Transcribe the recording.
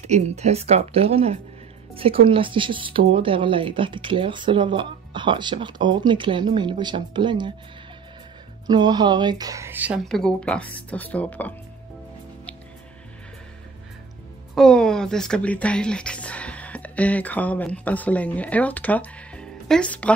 Inntil skapdørene. Så jeg kunne nesten ikke stå der og lete etter klær, så det har ikke vært orden i klærne mine på kjempelenge. Nå har jeg kjempegod plass til å stå på. Å, det skal bli deilig. Jeg har venta så lenge. Jeg vet hva, jeg spratt.